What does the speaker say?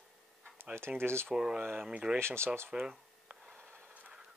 I think this is for migration software.